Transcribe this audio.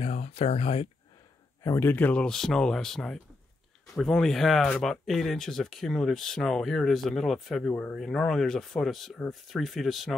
Now, Fahrenheit. And we did get a little snow last night. We've only had about 8 inches of cumulative snow. Here it is, the middle of February. And normally there's a foot or 3 feet of snow.